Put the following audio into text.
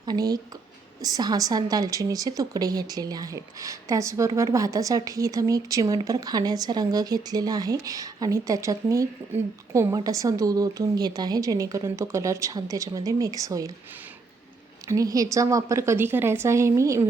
आणि एक 6-7 दालचिनीचे तुकडे घेतलेले आहेत. त्याचबरोबर भातासाठी इथं मी एक चिमटभर खाण्याचा रंग घेतलेला आहे आणि त्याच्यात मी कोमट असं दूध ओतून घेत आहे, जेणेकरून तो कलर छान त्याच्यामध्ये मिक्स होईल. आणि ह्याचा वापर कधी करायचा आहे मी.